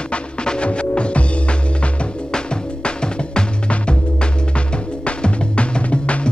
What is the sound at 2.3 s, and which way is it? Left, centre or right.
Music, left.